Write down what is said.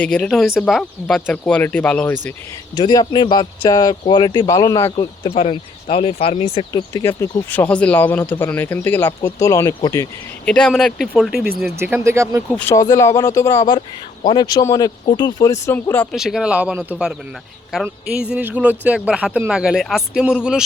Grade হয়েছে বা বাচ্চার কোয়ালিটি ভালো হয়েছে। যদি আপনি বাচ্চা কোয়ালিটি ভালো না করতে পারেন, তাহলে ফার্মিং সেক্টর থেকে আপনি খুব সহজে লাভবান হতে পারেন। এখান থেকে লাভ করতে হলে অনেক কঠিন। এটা এমন একটি পোলট্রি বিজনেস যেখান থেকে আপনি খুব সহজে লাভবান হতে পারেন, আবার অনেক সময় অনেক কঠোর পরিশ্রম করে আপনি সেখানে লাভবান হতে পারবেন না। কারণ এই জিনিসগুলো হচ্ছে একবার হাতের নাগালে। আজকে মুরগিগুলো।